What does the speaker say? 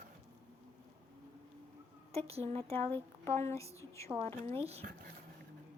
Такий метелик повністю чорний.